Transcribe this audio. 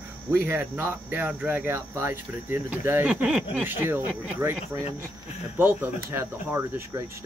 We had knockdown, drag-out fights, but at the end of the day, we still were great friends, and both of us had the heart of this great state.